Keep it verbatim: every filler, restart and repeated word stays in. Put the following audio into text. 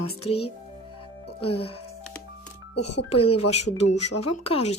Настрої е, охопили вашу душу, а вам кажуть.